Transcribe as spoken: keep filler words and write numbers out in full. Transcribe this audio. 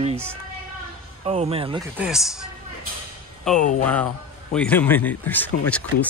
These. Oh man, look at this. Oh wow. Wait a minute. There's so much cool